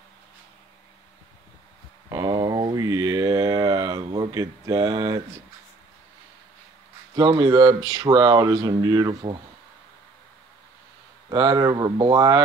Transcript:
Oh yeah, look at that. Tell me that shroud isn't beautiful. That over black.